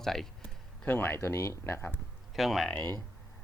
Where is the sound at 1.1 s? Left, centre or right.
Left.